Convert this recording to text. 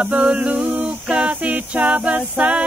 Bolu kasi chabasai.